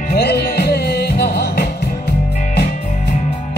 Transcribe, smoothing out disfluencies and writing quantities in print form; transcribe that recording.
Her leng a.